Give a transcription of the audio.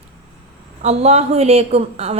അള്ളാഹുവിലേക്കും.